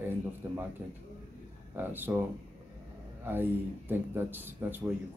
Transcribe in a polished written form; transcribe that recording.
End of the market. So I think that's where you